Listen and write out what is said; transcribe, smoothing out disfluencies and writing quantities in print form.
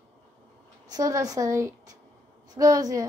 סודה סלעית. סגוזיה.